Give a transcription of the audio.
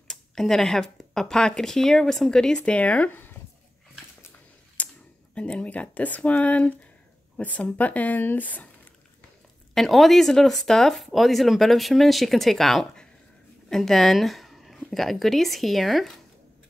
And then I have a pocket here with some goodies there. And then we got this one with some buttons. And all these little stuff, all these little embellishments she can take out. And then we got goodies here.